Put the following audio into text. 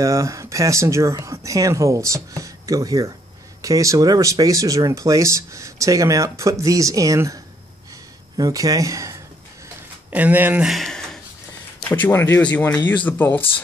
Passenger handholds go here. Okay, so whatever spacers are in place, take them out, put these in. Okay, and then what you want to do is you want to use the bolts.